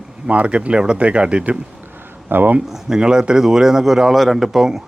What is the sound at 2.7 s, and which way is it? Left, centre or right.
A man's voice, centre.